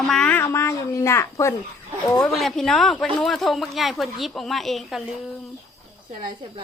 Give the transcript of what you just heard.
เอามา เอามาอยู่นี่นะเพิ่น โอ้ย เบิ่งแน่พี่น้อง แป้งนัวถุงบักใหญ่ เพิ่นหยิบออกมาเองก็ลืม ใส่หลายแซ่บหล